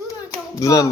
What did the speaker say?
누나.